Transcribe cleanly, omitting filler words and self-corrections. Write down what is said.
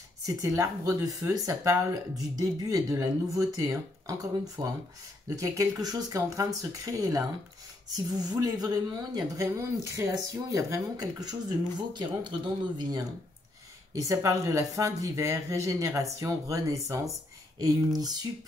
C'était l'arbre de feu, ça parle du début et de la nouveauté, hein. Encore une fois. Hein. Donc, il y a quelque chose qui est en train de se créer là. Hein. Si vous voulez vraiment, il y a vraiment une création, il y a vraiment quelque chose de nouveau qui rentre dans nos vies. Hein. Et ça parle de la fin de l'hiver, régénération, renaissance et une issue.